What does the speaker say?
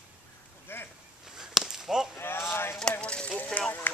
Ball. Full count.